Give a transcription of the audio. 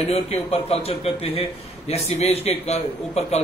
Manure के ऊपर culture करते हैं या सीवेज के ऊपर।